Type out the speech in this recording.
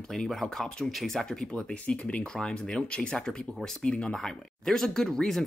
Complaining about how cops don't chase after people that they see committing crimes and they don't chase after people who are speeding on the highway. There's a good reason.